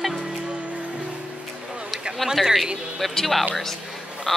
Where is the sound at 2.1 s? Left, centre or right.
Centre.